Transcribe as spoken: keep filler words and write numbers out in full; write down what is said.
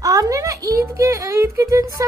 आपने ना ईद के ईद के दिन सब।